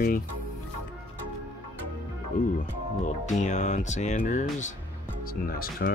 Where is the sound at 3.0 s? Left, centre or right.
Left.